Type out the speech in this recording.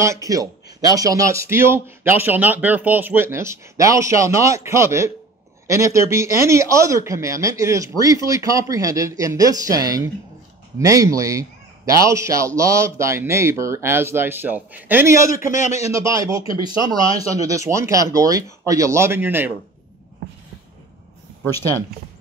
Not kill. Thou shalt not steal. Thou shalt not bear false witness. Thou shalt not covet. And if there be any other commandment, it is briefly comprehended in this saying, namely, thou shalt love thy neighbor as thyself. Any other commandment in the Bible can be summarized under this one category. Are you loving your neighbor? Verse 10.